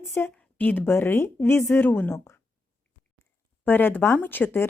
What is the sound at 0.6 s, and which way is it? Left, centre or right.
Speech, left.